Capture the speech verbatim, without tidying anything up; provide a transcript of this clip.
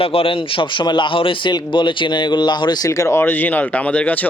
করেন সবসময় লাহোরি সিল্ক বলে চিনেন, এগুলো লাহোরি সিল্কের অরিজিনালটা আমাদের কাছে।